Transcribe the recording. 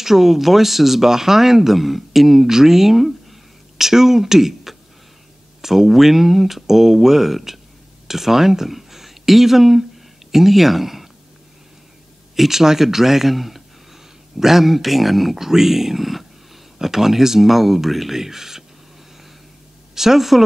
Voices behind them in dream too deep for wind or word to find them, even in the young, each like a dragon, ramping and green upon his mulberry leaf. So full.